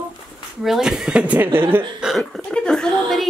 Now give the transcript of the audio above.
Really? Look at this little bitty.